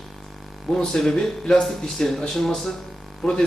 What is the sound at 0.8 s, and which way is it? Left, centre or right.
Speech, centre.